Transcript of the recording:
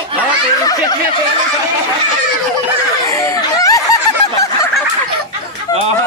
Okay. Oh.